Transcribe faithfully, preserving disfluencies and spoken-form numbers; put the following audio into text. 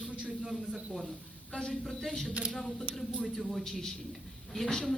Викручують норми закону, кажуть про те, що держава потребує цього очищення. І якщо ми